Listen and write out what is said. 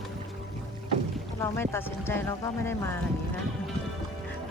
ถ้าเราไม่ตัดสินใจเราก็ไม่ได้มาแบบนี้นะ